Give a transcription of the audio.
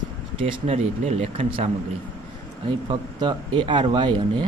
Stationary એટલે લેખન સામગ્રી. અહીં ફક્ત ARY અને.